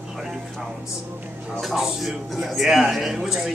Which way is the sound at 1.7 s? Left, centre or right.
Centre.